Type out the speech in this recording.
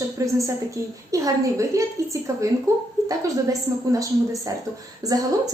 Привнесе такий і гарний вигляд, і цікавинку, і також додасть смаку нашому десерту. Загалом це